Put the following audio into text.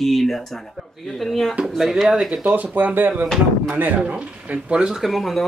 La sala. Yo tenía la idea de que todos se puedan ver de alguna manera, ¿no? Por eso es que hemos mandado.